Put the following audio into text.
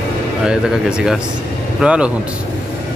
A ver, toca que sigas. Pruébalos juntos.